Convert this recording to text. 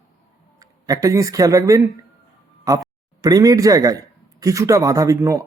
একটা জিনিস খেয়াল রাখবেন, প্রেমের জায়গায় কিছুটা বাধাবিঘ্ন।